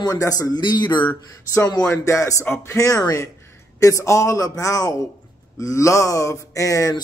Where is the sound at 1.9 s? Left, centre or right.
Left.